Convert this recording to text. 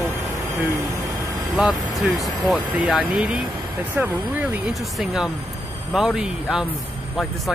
Who love to support the needy. They've set up a really interesting Maori like this.